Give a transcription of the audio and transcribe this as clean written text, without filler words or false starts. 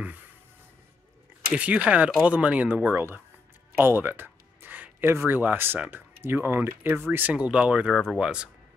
If you had all the money in the world, all of it, every last cent, you owned every single dollar there ever was.